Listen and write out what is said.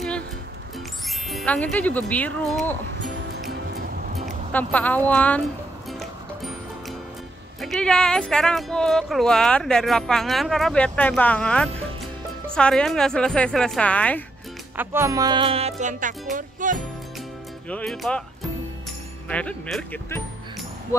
Langitnya juga biru, tanpa awan. Oke guys, sekarang aku keluar dari lapangan karena bete banget. Seharian nggak selesai-selesai. Aku sama Tuan Takur. Kur. Yoi, Pak. Merek gitu.